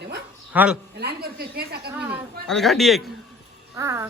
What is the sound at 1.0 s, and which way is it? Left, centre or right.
Speech, right.